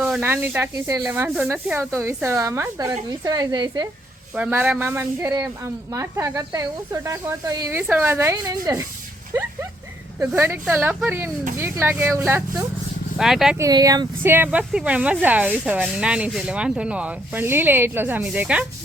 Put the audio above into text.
તો નાની ટાંકી છે એટલે વાંધો નથી આવતો વિસળવામાં, તરત વિસળાઈ જાય છે. પણ મારા મામાના ઘરે આમ માથા કરતા ઊંચો ટાંકો હતો, એ વિસળવા જાય ને અંદર તો ઘડીક તો લફરીને બીક લાગે એવું લાગતું. પણ આ ટાંકી આમ છે બસથી પણ મજા આવે વિસળવાની, નાની છે એટલે વાંધો ન આવે. પણ લીલે એટલો જામી જાય કાં.